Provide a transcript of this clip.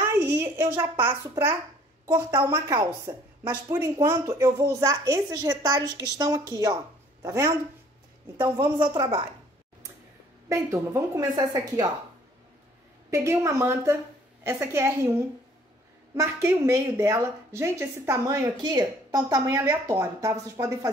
Aí eu já passo pra cortar uma calça. Mas por enquanto eu vou usar esses retalhos que estão aqui, ó. Tá vendo? Então vamos ao trabalho. Bem, turma, vamos começar essa aqui, ó. Peguei uma manta, essa aqui é R1. Marquei o meio dela. Gente, esse tamanho aqui tá um tamanho aleatório, tá? Vocês podem fazer